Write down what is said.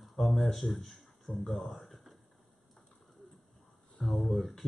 A message from God. I will.